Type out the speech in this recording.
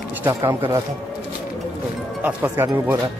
Staff काम कर रहा था, तो आसपास के आदमी को बोल रहा है।